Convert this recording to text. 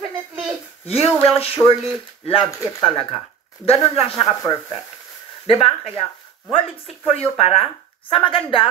Definitely, you will surely love it talaga. Ganun lang siya ka-perfect. 'Diba? Kaya, more lipstick for you para sa maganda.